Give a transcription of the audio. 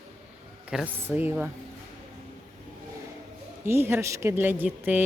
Красиво. Іграшки для дітей.